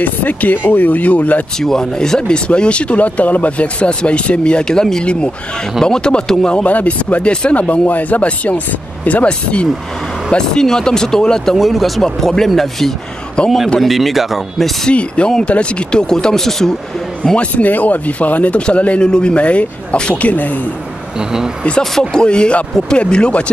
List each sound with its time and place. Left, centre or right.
0.0 s speech: left
1.6 s speech: centre
6.5 s speech: left
10.3 s speech: centre
11.5 s speech: centre
13.4 s speech: left
13.7 s speech: centre
14.9 s speech: left
17.2 s speech: left
22.1 s speech: centre